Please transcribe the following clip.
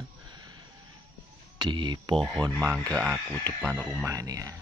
Di pohon mangga aku depan rumah ini ya.